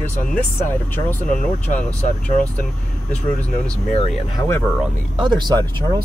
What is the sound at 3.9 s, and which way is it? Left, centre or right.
Speech, centre.